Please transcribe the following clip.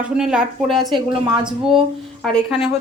বাসনে লাট পড়ে আছে, এগুলো মাজবো। আর এখানে।